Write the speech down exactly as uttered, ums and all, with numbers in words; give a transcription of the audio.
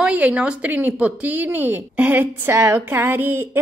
E i nostri nipotini. Eh, ciao cari.